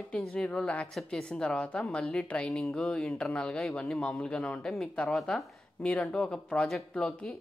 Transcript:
Engineer role accept చేసిన తర్వాత మళ్ళీ ట్రైనింగ్ ఇంటర్నల్గా ఇవన్నీ మామూలుగానే ఉంటాయి. మీకు తర్వాత మీరంటూ ఒక ప్రాజెక్ట్లోకి